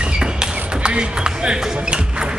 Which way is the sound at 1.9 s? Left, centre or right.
Right.